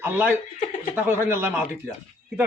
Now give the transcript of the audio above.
আল্লাহ যেটা কয় আল্লাহ মাফ দিতরা। কিতা?